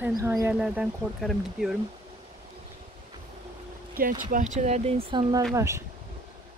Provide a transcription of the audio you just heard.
Tenha yerlerden korkarım, gidiyorum. Gerçi bahçelerde insanlar var.